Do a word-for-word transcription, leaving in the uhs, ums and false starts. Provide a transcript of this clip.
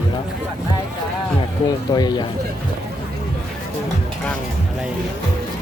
แล้ว เนี่ยกุ้งตัวใหญ่ๆ กุ้งกั้งอะไรอย่างเงี้ย